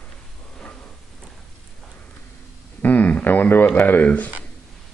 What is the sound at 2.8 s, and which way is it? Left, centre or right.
Speech, left.